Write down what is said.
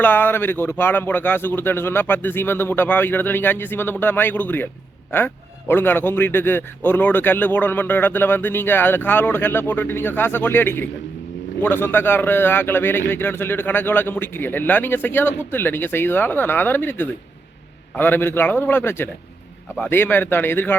ஆதாரம் இருக்குது. ஒரு பாலம் போட காசு கொடுத்தேன்னு சொன்னால் 10 சீமந்து மூட்டை பாவிக்கிற இடத்துல நீங்கள் 5 சீமந்து மூட்டை வாங்கி கொடுக்குறீங்க. ஒழுங்கான கொங்கிரீட்டுக்கு ஒரு லோடு கல் போடணுன்ற இடத்துல வந்து நீங்கள் அதில் காலோடு கல்லை போட்டுட்டு நீங்கள் காசை கொள்ளையடிக்கிறீங்க. உங்களோட சொந்தக்காரர் ஆக்களை வேலைக்கு வைக்கிறேன்னு சொல்லிட்டு கணக்கு வழக்கு முடிக்கிறீங்க. எல்லாம் நீங்கள் செய்யாத கூத்து இல்லை, நீங்கள் செய்ததால தான் ஆதாரம் இருக்குது. ஆதாரம் இருக்கிறனால தான் இவ்வளோ பிரச்சனை. அப்போ அதே மாதிரி தான் எதிர்கால.